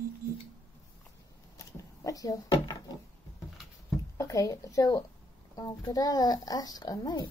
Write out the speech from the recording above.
Right here. Okay, so I'm gonna ask, I might.